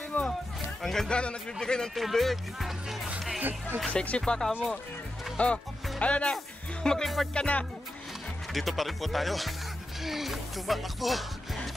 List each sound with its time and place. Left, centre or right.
0.1 s music: left
0.8 s speech: centre
2.0 s speech: centre
3.9 s speech: left
4.3 s speech: centre
5.4 s speech: left
6.8 s speech: centre
7.3 s speech: left
8.5 s speech: centre
10.0 s music: centre